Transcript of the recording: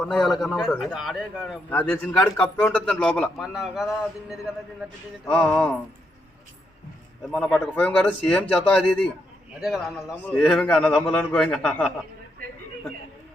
కన్నా ఉంటుంది. నాకు తెలిసిన కాడికి కప్పే ఉంటుంది దాని లోపల. మొన్న కదా తిన్నది కదా తిన్నట్టు తిన్నట్టు. మన పట్టుకుపోయాం కదా, సేమ్ జత అది ఇది. అదే కదా అన్న తమ్ముడు. సేమ్ ఇంకా అన్నదమ్ములు అనుకో ఇంకా.